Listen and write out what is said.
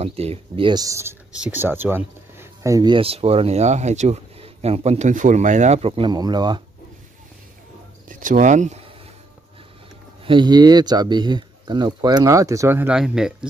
An ti BS6 ah chuan hei BS4 a ni a, hei chu eng pawn thun full mai la problem awm lo a. Tichuan hei hi chahbi hi kan lo phuai anga, tichuan helai hi hmeh.